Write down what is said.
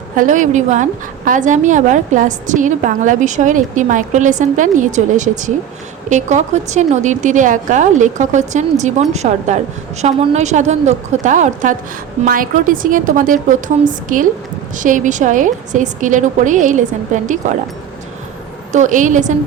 Hello everyone, আজ আমি আবার ক্লাস 3-র বাংলা বিষয়ের একটি micro lesson plan নিয়ে চলে এসেছি। একক হচ্ছে নদীর তীরে একা, লেখক হচ্ছেন জীবন সর্দার। সমন্বয় সাধন দক্ষতা অর্থাৎ মাইক্রো টিচিংয়ে তোমাদের প্রথম স্কিল, সেই বিষয়ে সেই স্কিলের উপরেই এই লেসন প্ল্যানটি করা। তো এই লেসন